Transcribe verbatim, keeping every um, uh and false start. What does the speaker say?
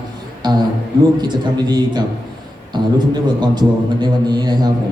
อ่าร่วมกิจกรรมดีๆกับ ลูกทุ่งเน็ตเวิร์กออนทัวร์ในวันนี้นะครับผม.